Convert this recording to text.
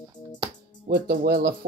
With the Wheel of